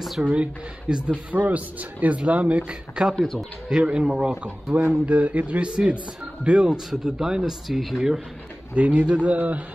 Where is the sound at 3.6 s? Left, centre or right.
Centre.